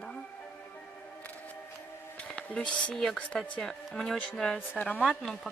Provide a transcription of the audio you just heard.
Да. Люсия, кстати, мне очень нравится аромат, но